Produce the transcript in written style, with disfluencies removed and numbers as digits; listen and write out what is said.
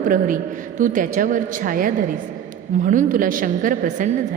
प्रहरी तू त्याच्यावर छाया धरीस, म्हणून तुला शंकर प्रसन्न झाले.